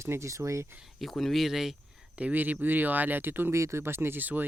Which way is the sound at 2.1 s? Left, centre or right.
Right.